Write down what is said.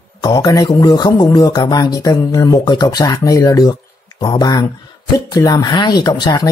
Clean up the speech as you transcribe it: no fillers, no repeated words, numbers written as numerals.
Có cái này cũng được, không cũng được, các bạn chỉ cần một cái cọc sạc này là được. Có bạn thích thì làm hai cái cổng sạc này.